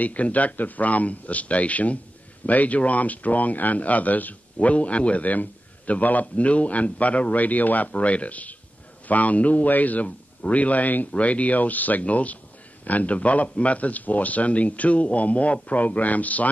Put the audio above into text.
He conducted from the station, Major Armstrong and others were and with him developed new and better radio apparatus, found new ways of relaying radio signals, and developed methods for sending two or more programs.